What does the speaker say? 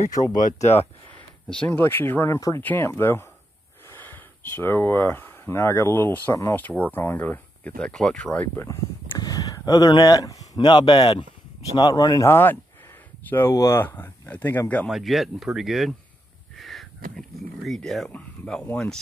Neutral, but it seems like she's running pretty champ though. So now I got a little something else to work on. Got to get that clutch right, but other than that, not bad. It's not running hot, so I think I've got my jetting pretty good. I can read that about 1.